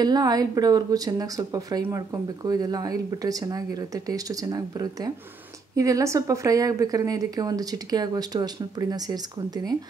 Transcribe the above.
ಎಲ್ಲ ಆಯಿಲ್ ಬಿಡೋವರೆಗೂ ಚೆನ್ನಾಗಿ ಸ್ವಲ್ಪ ಫ್ರೈ ಮಾಡ್ಕೊಬೇಕು. ಇದೆಲ್ಲ ಆಯಿಲ್ ಬಿಟ್ಟರೆ ಚೆನ್ನಾಗಿರುತ್ತೆ, ಟೇಸ್ಟು ಚೆನ್ನಾಗಿ ಬರುತ್ತೆ. ಇದೆಲ್ಲ ಸ್ವಲ್ಪ ಫ್ರೈ ಆಗಬೇಕಾದ್ರೆ ಇದಕ್ಕೆ ಒಂದು ಚಿಟಿಕೆ ಆಗುವಷ್ಟು ಅರಿಶಿನದ ಪುಡಿನ ಸೇರಿಸ್ಕೊತೀನಿ.